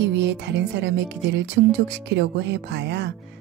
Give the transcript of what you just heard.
위해 다른 사람의 기대를 충족시키려고 해봐야.